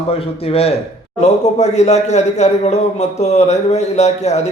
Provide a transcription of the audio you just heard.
ಸಂಭವಿಸುತ್ತಿವೆ. ಲೋಕೋಪಯೋಗಿ ಇಲಾಖೆ ಅಧಿಕಾರಿಗಳು ಮತ್ತು ರೈಲ್ವೆ ಇಲಾಖೆ.